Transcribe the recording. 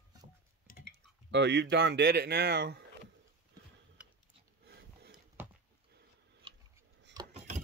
Oh, you've done did it now.